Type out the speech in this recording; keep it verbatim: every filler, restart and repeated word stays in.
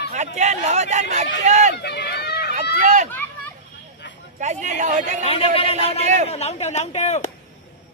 मागच्यान लावतान मागच्यान मागच्यान काहीच नाही. लाव, लावून ठेव, लावून ठेव, लावून ठेव, लावून ठेव.